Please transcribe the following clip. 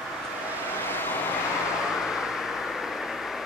(no speech)